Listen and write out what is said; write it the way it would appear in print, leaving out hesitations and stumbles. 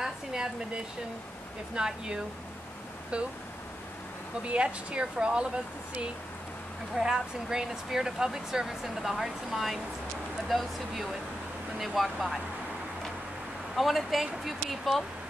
Lasting admonition, if not you, who? Will be etched here for all of us to see and perhaps ingrain a spirit of public service into the hearts and minds of those who view it when they walk by. I want to thank a few people.